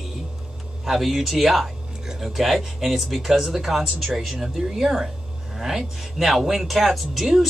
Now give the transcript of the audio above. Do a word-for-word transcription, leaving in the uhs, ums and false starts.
Have a U T I. Okay. Okay? And it's because of the concentration of their urine. All right? Now, when cats do